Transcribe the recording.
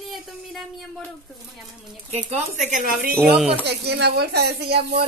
Mira, mi amor, ¿cómo se llama el muñeco? Que conste que lo abrí yo porque aquí en la bolsa decía amor.